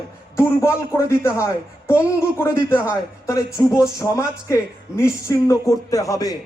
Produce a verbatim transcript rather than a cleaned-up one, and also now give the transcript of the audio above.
দুর্বল করে দিতে হয়, পঙ্গু করে দিতে হয়, তাহলে যুব সমাজকে নিশ্চিহ্ন করতে হবে।